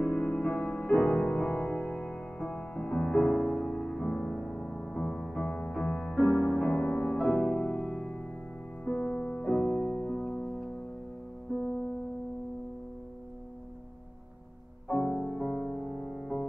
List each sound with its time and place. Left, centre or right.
0.0 s music: left; by 6.1 s centre
6.1 s keyboard: centre
6.7 s music: centre
9.7 s music: centre
14.9 s music: centre